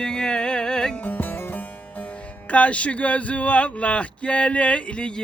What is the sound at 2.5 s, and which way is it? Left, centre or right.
Speech, centre.